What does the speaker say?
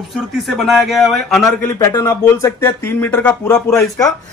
खूबसूरती से बनाया गया है। अनारकली पैटर्न आप बोल सकते हैं। 3 मीटर का पूरा पूरा इसका।